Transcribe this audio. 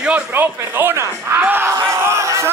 Bro, perdona.